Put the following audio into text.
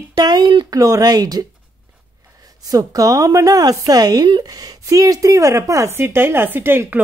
Acetyl chloride. So காமனாக acyl, CH3 வர்றப்ப acetyl.